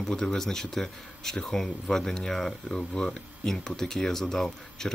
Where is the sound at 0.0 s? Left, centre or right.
Centre.